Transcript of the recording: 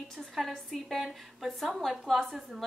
To kind of seep in, but some lip glosses and lip